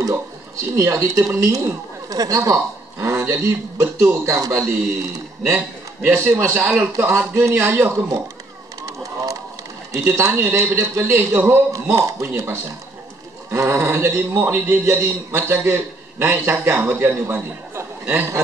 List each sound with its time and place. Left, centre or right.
0.7 s a man's voice: right
6.0 s a man's voice: right
8.8 s a sound: right
9.9 s a man's voice: right
11.7 s a man's voice: right